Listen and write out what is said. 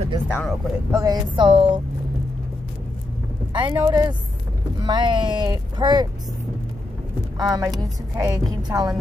Put this down real quick. Okay, so I noticed my perps, my B2K keep telling